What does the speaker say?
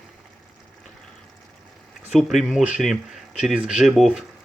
Supreme Mushroom, czyli z grzybów.